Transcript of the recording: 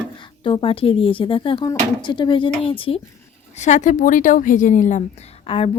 তো পাঠিয়ে দিয়েছে। দেখো এখন উচ্ছেটা ভেজে নিয়েছি, সাথে বড়িটাও ভেজে নিলাম। আর।